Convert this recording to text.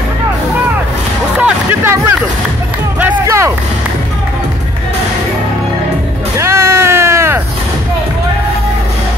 Come on, What's up? Get that rhythm. Let's go. Yeah.